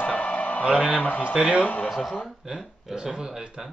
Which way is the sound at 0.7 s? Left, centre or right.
Centre.